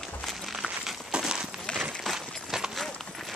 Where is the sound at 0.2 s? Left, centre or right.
Centre.